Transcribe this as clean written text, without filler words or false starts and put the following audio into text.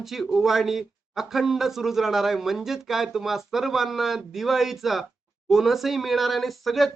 ओवाळणी अखंड सुरूच राहणार आहे. म्हणजेच काय, तुम्हा सर्वांना दिवाळीचा बोनसही मिळणार आहे आणि सगळ्यात.